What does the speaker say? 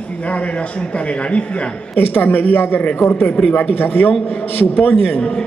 De la Xunta de Galicia. Estas medidas de recorte e privatización supoñen.